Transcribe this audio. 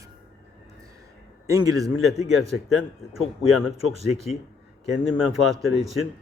İngiliz milleti gerçekten çok uyanık, çok zeki. Kendi menfaatleri için.